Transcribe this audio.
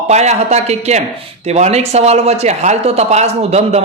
અપાયા હતા કે કેમ, તેવા અનેક સવાલો વચ્ચે હાલ તો તપાસનું ધમધમાટ.